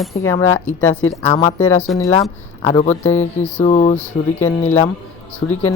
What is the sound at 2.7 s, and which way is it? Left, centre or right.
Speech, left.